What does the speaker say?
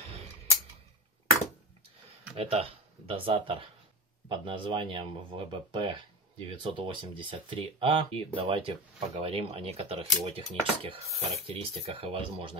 Это дозатор под названием ВБП 983А. И давайте поговорим о некоторых его технических характеристиках и возможностях.